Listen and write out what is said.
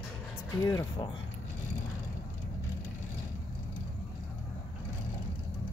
It's beautiful.